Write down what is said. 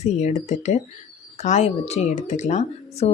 எடுத்துட்டு காய வச்சு எடுத்துக்கலாம். ஸோ.